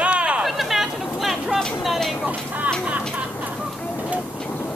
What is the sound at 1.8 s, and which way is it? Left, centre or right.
Vehicle, centre.